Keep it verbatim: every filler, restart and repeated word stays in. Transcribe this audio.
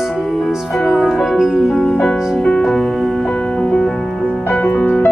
Is for easy.